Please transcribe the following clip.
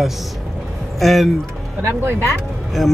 Yes. And But I'm going back?